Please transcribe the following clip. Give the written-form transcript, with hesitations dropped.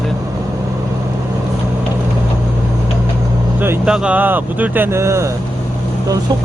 저 이따가 묻을 때는 좀.